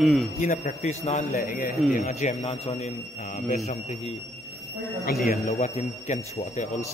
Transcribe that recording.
Ina practice nan leh enge hetianga jam nan chuanin bass drum te hi a lian lo a, tin ken chhuah te awlsam.